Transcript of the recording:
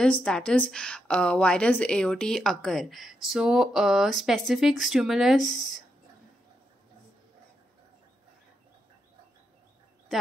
That is, why does AOT occur? So, specific stimulus.